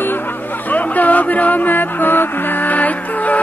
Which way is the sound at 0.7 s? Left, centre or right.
Left.